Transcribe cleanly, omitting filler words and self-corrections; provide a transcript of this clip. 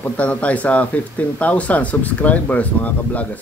Punta na tayo sa 15,000 subscribers, mga ka-vloggers.